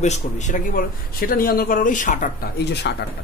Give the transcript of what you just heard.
প্রবেশ করবে, সেটা কি বলে, সেটা নিয়ন্ত্রণ করার ওই শাটারটা, এই যে শাটারটা।